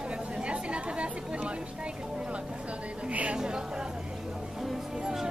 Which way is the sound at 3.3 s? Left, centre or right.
Right.